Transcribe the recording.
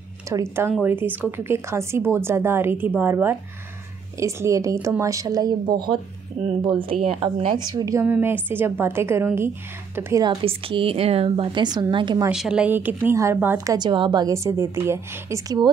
थोड़ी तंग हो रही थी इसको, क्योंकि खांसी बहुत ज़्यादा आ रही थी बार बार, इसलिए। नहीं तो माशाल्लाह ये बहुत बोलती है। अब नेक्स्ट वीडियो में मैं इससे जब बातें करूँगी तो फिर आप इसकी बातें सुनना कि माशाल्लाह ये कितनी हर बात का जवाब आगे से देती है। इसकी बहुत।